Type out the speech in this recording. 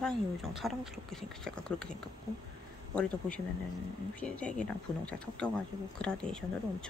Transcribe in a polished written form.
사랑의 요정 사랑스럽게 생겼어요. 약간 그렇게 생겼고, 머리도 보시면은 흰색이랑 분홍색 섞여가지고 그라데이션으로 엄청.